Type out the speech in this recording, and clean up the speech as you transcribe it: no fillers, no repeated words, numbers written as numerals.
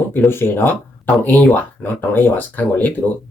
ပြီးလို့ရှိရင်တော့ တောင်အင်းရွာနော်၊ တောင်အင်းရွာစခန်းကိုလေ သူတို့